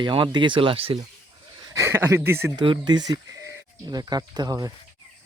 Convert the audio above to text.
আমার দিকে চলে আসছিল, আমি দিছি দৌড় দিছি। এটা কাটতে হবে।